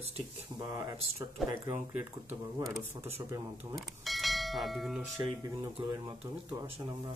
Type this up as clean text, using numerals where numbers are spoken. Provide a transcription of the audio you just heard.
বা abstract background create করতে পারবো অ্যাডোব ফটোশপের মাধ্যমে, বিভিন্ন শেড, বিভিন্ন গ্লোয়ের মাধ্যমে। তো আসেন আমরা।